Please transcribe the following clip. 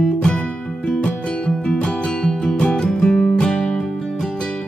(no speech)